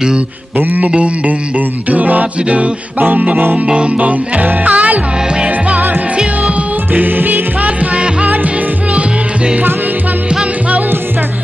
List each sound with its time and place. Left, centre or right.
0.6 s speech: right
0.9 s music: right
3.0 s speech: right
3.6 s music: right
6.9 s music: right
7.6 s music: right